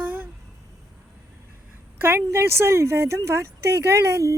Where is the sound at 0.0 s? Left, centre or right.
Right.